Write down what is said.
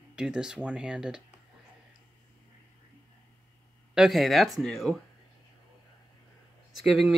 do this one-handed. Okay, that's new. It's giving